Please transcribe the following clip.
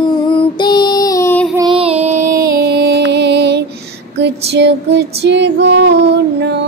सुनते हैं कुछ कुछ वो।